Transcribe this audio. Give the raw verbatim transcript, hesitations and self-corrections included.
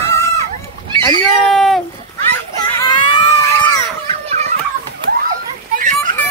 안녕!